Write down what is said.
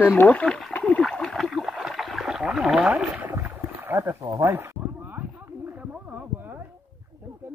Moça. Tá não, vai. Vai, pessoal, vai. Vai, não quer mal não, vai.